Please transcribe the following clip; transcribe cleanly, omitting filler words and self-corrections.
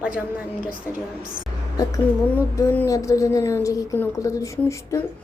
Bacağımın halini gösteriyorum size. Bakın bunu dün ya da dünden önceki gün okulda da düşmüştüm.